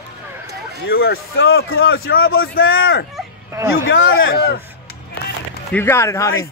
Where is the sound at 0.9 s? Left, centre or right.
Left.